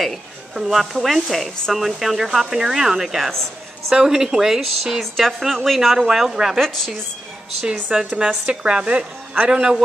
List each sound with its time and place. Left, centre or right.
0.0 s speech: centre
5.1 s speech: centre
6.6 s speech: centre
7.6 s a woman's voice: centre
9.5 s speech: centre